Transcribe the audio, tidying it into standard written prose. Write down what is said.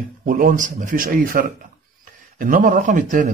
والأنثى، مفيش أي فرق. إنما الرقم الثاني.